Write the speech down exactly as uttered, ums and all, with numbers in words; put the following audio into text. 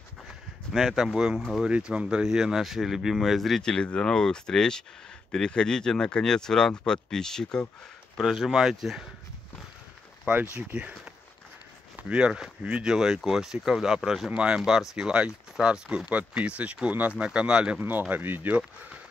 На этом будем говорить вам, дорогие наши любимые зрители, до новых встреч. Переходите, наконец, в ранг подписчиков. Прожимайте пальчики вверх в виде лайкосиков. Да, прожимаем барский лайк, царскую подписочку. У нас на канале много видео.